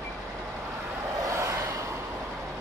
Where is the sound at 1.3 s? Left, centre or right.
Right.